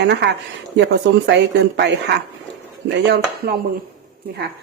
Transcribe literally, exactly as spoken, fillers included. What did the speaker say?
นะคะ อย่าผสมใสเกินไปค่ะ เดี๋ยวเราลองมึงนี่ค่ะ